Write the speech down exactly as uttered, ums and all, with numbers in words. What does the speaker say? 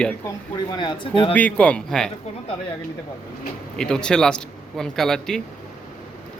কম পরিমাণে আছে। খুবই কম, হ্যাঁ। যোগাযোগ করবেন, তারাই আগে নিতে পারবেন। এটা হচ্ছে লাস্ট ওয়ান কালারটি।